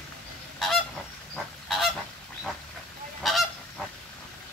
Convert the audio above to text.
(no speech)